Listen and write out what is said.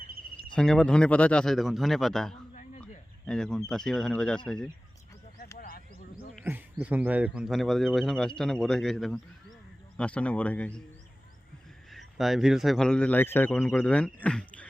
সঙ্গে আবার ধনে পাতা চাষ হয়েছে, দেখুন ধনে পাতা, এই দেখুন পাশে আবার ধনে পাতা চাষ হয়েছে, খুব সুন্দর হয়। দেখুন ধনে পাতা যেটা বলছিলাম, গাছটা অনেক বড় হয়ে গেছে, দেখুন গাছটা অনেক বড় হয়ে গেছে। তাই ভিডিও সবাই ভালো লাগলে like share comment করে দেবেন।